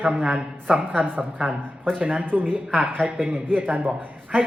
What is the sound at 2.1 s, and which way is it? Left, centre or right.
A man's voice, right.